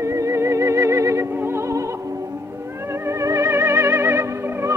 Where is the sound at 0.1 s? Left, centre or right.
Right.